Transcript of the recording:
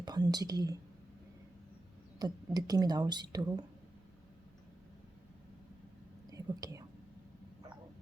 번지기 딱 느낌이 나올 수 있도록 해볼게요.